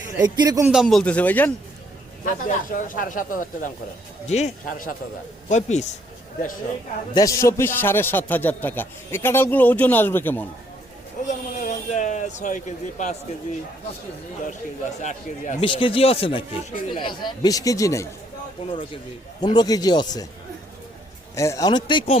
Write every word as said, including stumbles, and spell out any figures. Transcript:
এই কিরকম দাম বলতেছে ভাইজান? দেড়শো সাড়ে সাত হাজার টাকা দাম করে। জি, সাড়ে সাত হাজার। কয় পিস? দেড়শো। দেড়শো পিস সাড়ে সাত হাজার টাকা। এই কাঁঠালগুলো ওজন আসবে কেমন? ওজন মনে করেন যে ছয় কেজি, পাঁচ কেজি, দশ কেজি আছে, আট কেজি আছে। বিশ কেজিও আছে নাকি? বিশ কেজি নাই, পনেরো কেজি। পনেরো কেজি আছে। এ, অনেকটাই কম।